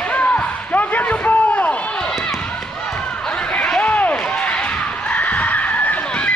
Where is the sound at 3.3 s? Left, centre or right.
Centre.